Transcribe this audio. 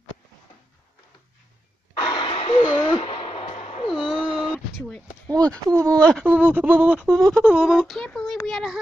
To it. I can't believe we had a